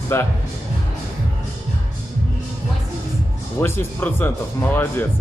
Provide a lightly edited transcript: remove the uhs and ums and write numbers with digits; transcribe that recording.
Да. 80%, молодец.